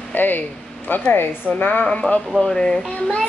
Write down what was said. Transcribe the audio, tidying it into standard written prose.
Hey, okay, so now I'm uploading.